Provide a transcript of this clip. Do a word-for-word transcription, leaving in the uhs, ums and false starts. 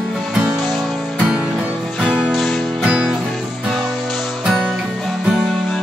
(no speech)